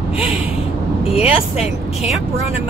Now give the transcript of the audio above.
Yes, and camp running.